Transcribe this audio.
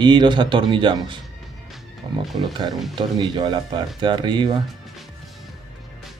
Y los atornillamos. Vamos a colocar un tornillo a la parte de arriba.